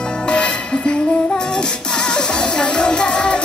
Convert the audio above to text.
抑えれない。